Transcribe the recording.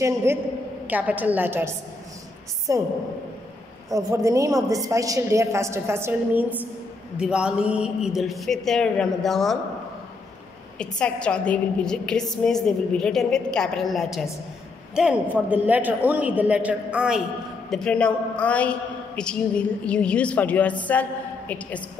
With capital letters. So, for the name of the special day or festival, festival means Diwali, Eid al-Fitr, Ramadan, etc. They will be Christmas, they will be written with capital letters. Then for the letter, only the letter I, the pronoun I, which you use for yourself, it is